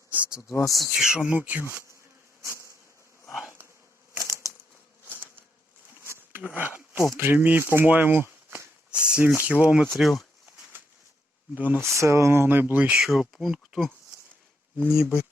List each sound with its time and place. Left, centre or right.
0.4 s speech: left
0.8 s speech: centre
1.2 s speech: centre
2.4 s bee: right
4.1 s a sound: right
6.0 s a sound: right
7.2 s speech: right
9.0 s speech: centre
9.9 s speech: centre
11.5 s speech: right
11.9 s speech: right; by 13.0 s centre
13.0 s speech: centre
14.8 s speech: centre